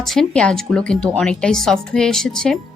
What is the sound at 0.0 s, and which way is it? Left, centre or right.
Speech, centre.